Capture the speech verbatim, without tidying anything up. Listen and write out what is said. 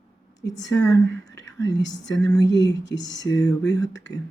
І це реальність, це не мої якісь вигадки.